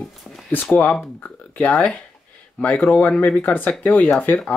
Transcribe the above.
इसको आप क्या है माइक्रो ओवन में भी कर सकते हो या फिर।